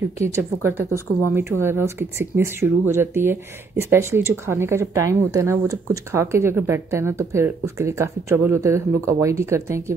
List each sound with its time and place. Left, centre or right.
0.2 s speech: centre
0.7 s a woman's voice: right
1.3 s speech: centre